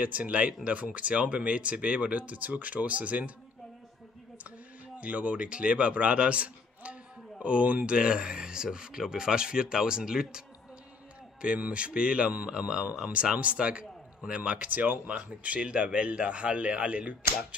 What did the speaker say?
Jetzt in leitender Funktion beim ECB, die dort dazugestoßen sind. Ich glaube auch die Kleber Brothers. Und so, glaube ich, fast 4000 Leute beim Spiel am Samstag und haben Aktion gemacht mit Schilder, Wälder, Halle, alle Leute klatschen.